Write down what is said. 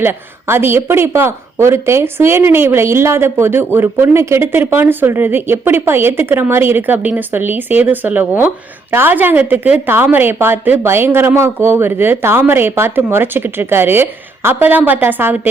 அது எப்படிப்பா ஒருத்தன் சுயநினைவுல இல்லாத போது ஒரு பொண்ணை கெடுத்திருப்பான்னு சொல்றது எப்படிப்பா ஏத்துக்கிற மாதிரி இருக்கு அப்படின்னு சொல்லி சேது சொல்லவும் ராஜாங்கத்துக்கு தாமரையை பார்த்து பயங்கரமா கோவம் வருது. தாமரையை பார்த்து முறைச்சுக்கிட்டு இருக்காரு. அப்பதான் பார்த்தா சாவித்திரி.